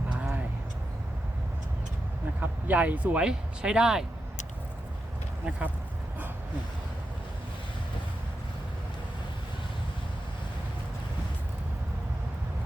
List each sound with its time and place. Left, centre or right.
0.1 s a sound: centre
2.4 s speech: right
5.5 s speech: centre